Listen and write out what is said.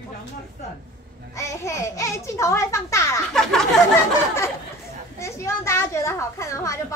哎嘿，哎，镜头会放大啦。那希望大家觉得好看的话，就帮。